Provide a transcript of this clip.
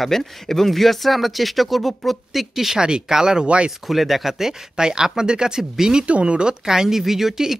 এবং ভিউয়ার্সরা, আমরা চেষ্টা করব প্রত্যেকটি শাড়ি কালার ওয়াইজ খুলে দেখাতে, তাই আপনাদের কাছে বিনীত অনুরোধ, কাইন্ডলি ভিডিওটি।